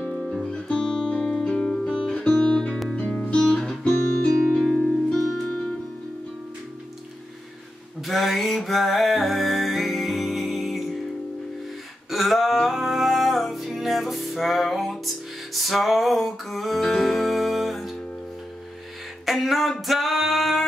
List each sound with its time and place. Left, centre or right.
0.0 s music: left
0.3 s music: centre
2.9 s guitar: centre
8.1 s music: centre
12.1 s music: centre
19.2 s a sound: centre
19.9 s singing: centre